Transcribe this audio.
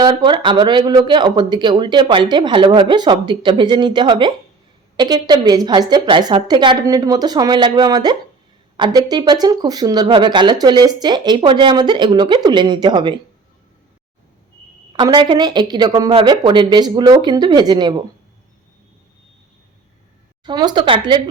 দেওয়ার পর আবারও এগুলোকে অপর দিকে উল্টে পাল্টে ভালোভাবে সব দিকটা ভেজে নিতে হবে। এক একটা বেজ ভাজতে প্রায় 7 থেকে 8 মিনিট মতো সময় লাগবে আমাদের। আর দেখতেই পাচ্ছেন খুব সুন্দরভাবে কালার চলে এসছে। এই পর্যায়ে আমাদের এগুলোকে তুলে নিতে হবে। আমরা এখানে একই রকমভাবে পরের বেশগুলোও কিন্তু ভেজে নেব। সমস্ত কাটলেট।